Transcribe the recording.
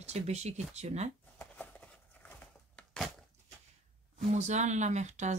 চেয়ে বেশি কিচ্ছু না। মোজা আনলাম একটা।